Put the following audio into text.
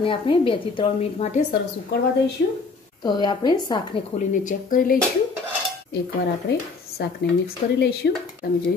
અને આપણે 2થી 3 મિનિટ માટે સરસ ઉકળવા દઈશું. તો હવે આપણે શાકને ખોલીને ચેક કરી લઈશું. એકવાર આપણે શાકને મિક્સ કરી લઈશું. તમે જોઈ